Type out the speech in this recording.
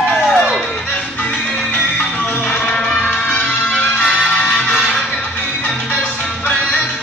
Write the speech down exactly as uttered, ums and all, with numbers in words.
Mi destino. Yo sé que mi gente siempre.